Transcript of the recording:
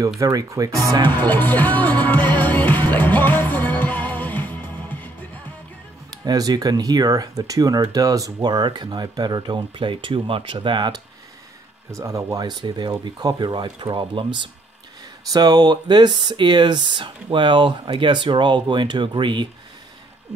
A very quick sample. As you can hear, the tuner does work, and I better don't play too much of that, because otherwise there'll be copyright problems. So this is, well, I guess you're all going to agree,